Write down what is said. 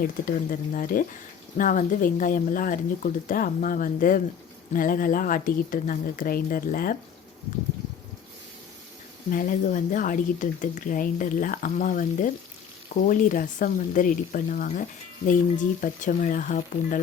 எடுத்துகிட்டு வந்திருந்தார். நான் வந்து வெங்காயமெல்லாம் அரிஞ்சு கொடுத்தேன். அம்மா வந்து மிளகெல்லாம் ஆட்டிக்கிட்டு இருந்தாங்க கிரைண்டரில். மிளகு வந்து ஆடிக்கிட்டு இருந்தது கிரைண்டரில். அம்மா வந்து கோழி ரசம் வந்து ரெடி பண்ணுவாங்க. இந்த இஞ்சி, பச்சை மிளகா, பூண்டெல்லாம்.